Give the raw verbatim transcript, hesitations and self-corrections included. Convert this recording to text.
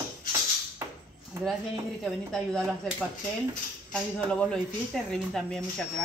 Gracias, Ingrid, que viniste a ayudarlo a hacer pastel. Así solo vos lo hiciste. Ribin también, muchas gracias.